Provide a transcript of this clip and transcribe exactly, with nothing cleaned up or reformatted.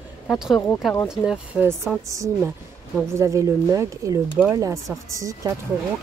quatre euros quarante-neuf centimes. Donc vous avez le mug et le bol assorti, quatre euros.